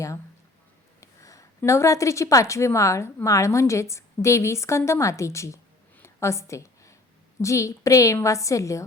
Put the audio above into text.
नवरात्रीची पाचवी माळ म्हणजेच देवी स्कंदमातेची असते, जी प्रेम, वात्सल्य.